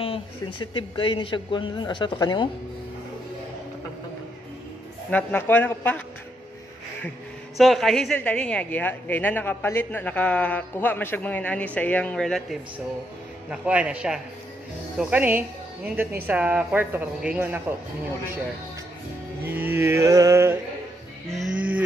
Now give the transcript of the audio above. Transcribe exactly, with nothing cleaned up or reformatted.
Sensitive kay ni siya kuan dun. Asa to kani oh? Nat nakuha na ko pak. So kay Hazel tani niya giha kay na nakapalit na nakakuha man siya mga inani sa iyang relative. So nakuha na siya. So kani nindot ni sa kwarto katong gingon nako ninyo gi-share. Yeah. Yeah.